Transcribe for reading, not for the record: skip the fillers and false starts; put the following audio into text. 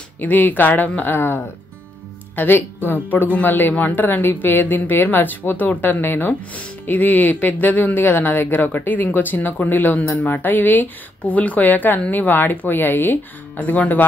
ఇది కాడం అదే పొడుగు మల్లె ఏమో అంటారండి దీని పేరు మర్చిపోతూ ఉంటాను నేను. ఇది పెద్దది ఉంది కదా నా దగ్గర ఒకటి, ఇది ఇంకో చిన్న కుండీలో ఉందన్నమాట. ఇవి పువ్వులు కోయాక అన్నీ వాడిపోయాయి. అదిగోండి.